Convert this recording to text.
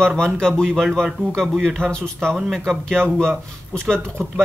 War 1 कब हुई, world war 2 कब हुई, 1857 में कब क्या हुआ। उसके बाद खुतबा।